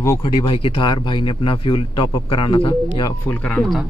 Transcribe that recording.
वो खड़ी भाई की थार, भाई ने अपना fuel top up कराना था या फुल कराना था।